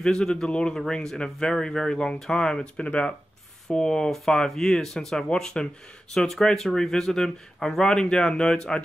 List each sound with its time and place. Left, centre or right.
0.0 s speech: centre